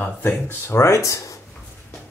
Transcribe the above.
things, all right?